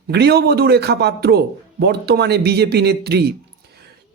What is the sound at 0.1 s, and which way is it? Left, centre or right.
Speech, right.